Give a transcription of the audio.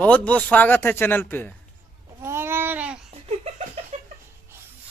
बहुत बहुत स्वागत है चैनल पे।